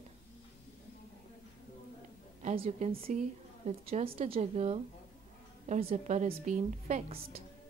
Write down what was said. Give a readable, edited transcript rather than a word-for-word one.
As you can see, with just a jiggle, your zipper is being fixed.